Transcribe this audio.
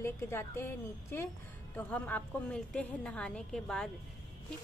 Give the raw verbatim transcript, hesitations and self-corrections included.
लेके जाते हैं नीचे, तो हम आपको मिलते हैं नहाने के बाद। ठीक।